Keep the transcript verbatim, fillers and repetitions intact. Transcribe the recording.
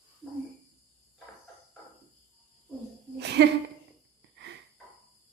Uy.